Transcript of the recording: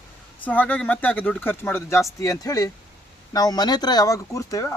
So ಹಾಗಾಗಿ ಮತ್ತೆ ಯಾಕೆ ದುಡ್ಡು ಖರ್ಚು ಮಾಡೋದು ಜಾಸ್ತಿ ಅಂಥೇಳಿ ನಾವು ಮನೆ ಹತ್ರ ಯಾವಾಗ ಕೂರಿಸ್ತೇವೆ.